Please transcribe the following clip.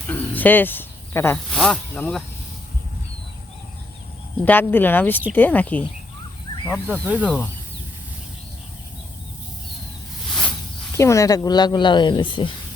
শেষ কাটা। হ্যাঁ, জামুগা। ডাক দিল না বৃষ্টিতে নাকি? সব তো তুই তো। কি মনে একটা গুলা গুলা হয়ে গেছে।